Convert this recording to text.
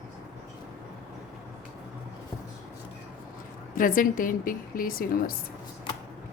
Present ఏంటి please universe?